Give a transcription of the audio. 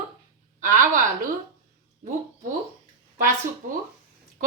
ఆవాలు, ఉప్పు, పసుపు.